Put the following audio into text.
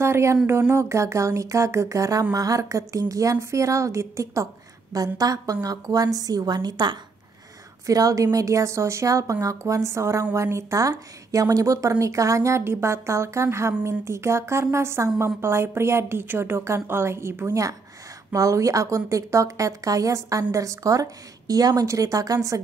Riandono gagal nikah gegara mahar ketinggian viral di TikTok, bantah pengakuan si wanita. Viral di media sosial pengakuan seorang wanita yang menyebut pernikahannya dibatalkan H-3 karena sang mempelai pria dijodohkan oleh ibunya. Melalui akun TikTok @kayes_, ia menceritakan.